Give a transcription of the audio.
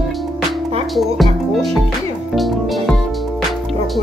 Tá a coxa aqui, ó. Vai procurar.